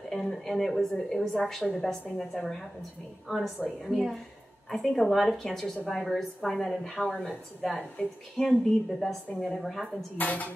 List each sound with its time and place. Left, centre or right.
0.1 s a sound: centre
1.1 s a woman's voice: centre
10.1 s cutlery: left